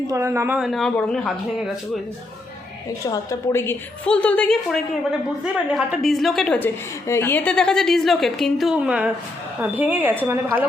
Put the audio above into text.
নামা হয় না, আমার বড় হাত ভেঙে গেছে বুঝলে, একটু হাতটা পড়ে গিয়ে, ফুল তুলতে গিয়ে পড়ে গিয়ে, মানে বুঝতেই পারিনি হাতটা ডিসলোকেট হয়েছে। ইয়েতে দেখা যায় ডিসলোকেট, কিন্তু ভেঙে গেছে, মানে ভালো।